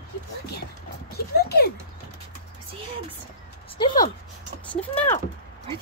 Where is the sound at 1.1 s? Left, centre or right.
Left.